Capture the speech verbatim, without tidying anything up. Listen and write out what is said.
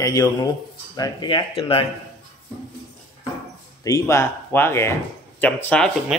Nhà vườn luôn. Đây cái gác trên đây. Tỷ ba quá rẻ, một trăm sáu mươi mét.